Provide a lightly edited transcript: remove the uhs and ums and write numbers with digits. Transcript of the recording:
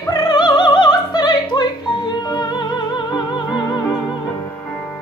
Prostra ai tuoi piedi.